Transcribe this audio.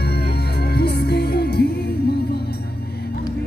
Пускай любимого.